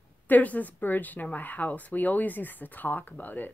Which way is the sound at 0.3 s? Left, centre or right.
Left.